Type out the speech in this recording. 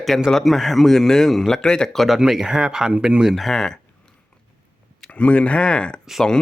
แกนสล็อตมา10,000แล้วก็ได้จากกอร์ดอนมาอีก5,000เป็น15,000 15,000